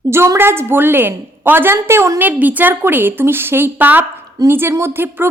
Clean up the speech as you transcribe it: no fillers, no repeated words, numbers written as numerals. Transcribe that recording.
যমরাজ বললেন, অজান্তে অন্যের বিচার করে তুমি সেই পাপ নিজের মধ্যে।